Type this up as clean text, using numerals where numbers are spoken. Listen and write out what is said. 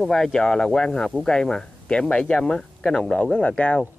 Cái vai trò là quang hợp của cây mà kẽm 700 á, cái nồng độ rất là cao.